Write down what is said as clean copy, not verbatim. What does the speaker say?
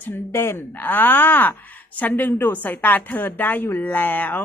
ฉันเด่นฉันดึงดูดสายตาเธอได้อยู่แล้ว